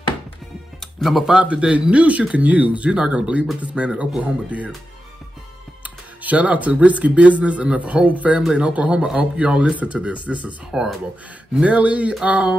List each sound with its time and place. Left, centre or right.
1.0 s speech: centre
1.4 s speech: right
2.9 s speech: right
6.2 s speech: right
10.7 s speech: centre
11.6 s speech: right